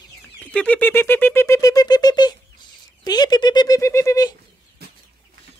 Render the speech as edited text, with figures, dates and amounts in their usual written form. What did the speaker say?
Pi, pi, pi, pi, pi, pi, pi, pi, pi, pi, pi, pi, pi. Pi, pi, pi, pi, pi, pi, pi, pi.